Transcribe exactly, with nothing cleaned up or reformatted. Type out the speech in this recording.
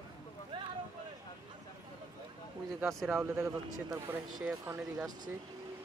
ওই যে গাছের আউলে দেখা যাচ্ছে। তারপরে সে এখন এদিকে আসছে।